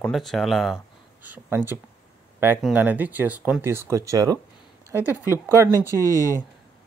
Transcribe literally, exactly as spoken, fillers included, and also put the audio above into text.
చాలా మంచి ప్యాకింగ్ అనేది చేసుకొని తీసుకొచ్చారు. అయితే ఫ్లిప్కార్ట్ నుంచి.